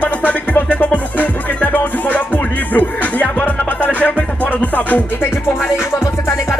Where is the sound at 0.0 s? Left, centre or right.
Centre.